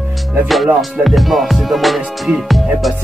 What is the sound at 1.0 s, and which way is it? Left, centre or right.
Music, centre.